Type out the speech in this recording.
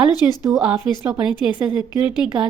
ఆలోచిస్తూ ఆఫీస్లో పనిచేసే సెక్యూరిటీ గార్డ్.